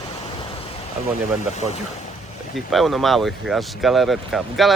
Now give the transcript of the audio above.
Albo nie będę wchodził. Takich pełno małych, aż galaretka.